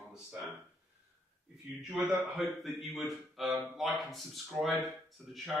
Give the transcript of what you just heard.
Understand. If you enjoyed that, I hope that you would like and subscribe to the channel.